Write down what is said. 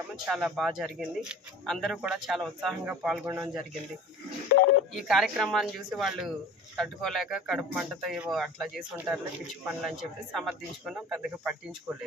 చాలా బాగా జరిగింది. అందరూ కూడా చాలా ఉత్సాహంగా పాల్గొనడం జరిగింది. ఈ కార్యక్రమాన్ని చూసి వాళ్ళు తట్టుకోలేక కడుపు మంటతో ఏవో అట్లా చేసి ఉంటారులే పిచ్చి పనులు అని చెప్పి సమర్థించుకున్నాం, పెద్దగా పట్టించుకోలేదు.